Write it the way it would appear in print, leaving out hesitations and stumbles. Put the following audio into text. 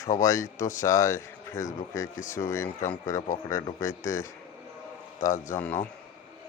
সবাই তো চায় ফেসবুকে কিছু ইনকাম করে পকেটে ঢুকাইতে, তার জন্য।